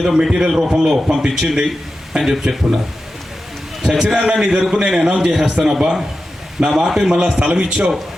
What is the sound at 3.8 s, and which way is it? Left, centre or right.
A man's voice, centre.